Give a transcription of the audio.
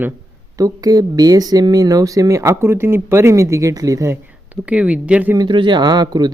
તો કે 2 semi 9 semi આકૃતિની પરિમિતિ કેટલી થાય? તો કે વિદ્યાર્થી મિત્રો, જે આ આકૃતિ.